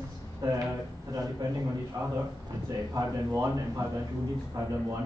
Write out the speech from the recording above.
That are depending on each other, let's say pipeline 1 and pipeline 2 needs pipeline 1.